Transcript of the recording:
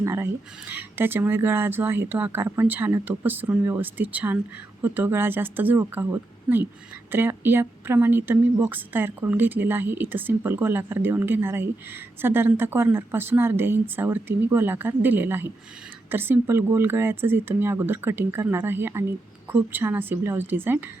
आहे. त्याच्यामुळे गळा जो आहे तो आकार पण छान होतो, पसरून व्यवस्थित छान होतो, गळा जास्त झुळका होत नाही. तर याप्रमाणे इथं मी बॉक्स तयार करून घेतलेला आहे. इथं सिंपल गोलाकार देऊन घेणार आहे. साधारणतः कॉर्नरपासून अर्ध्या इंचावरती मी गोलाकार दिलेला आहे. तर सिंपल गोल गळ्याचंच इथं मी अगोदर कटिंग करणार आहे आणि खूप छान अशी ब्लाऊज डिझाईन.